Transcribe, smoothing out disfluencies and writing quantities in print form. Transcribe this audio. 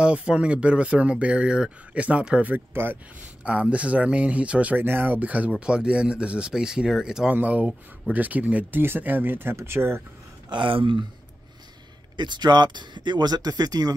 Forming a bit of a thermal barrier. It's not perfect, but this is our main heat source right now because we're plugged in. There's a space heater. It's on low. We're just keeping a decent ambient temperature. It's dropped. It was up to 15 with